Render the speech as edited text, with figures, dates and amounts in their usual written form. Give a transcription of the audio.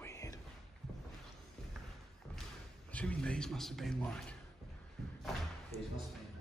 Weird. Assuming these must have been like. These must have been.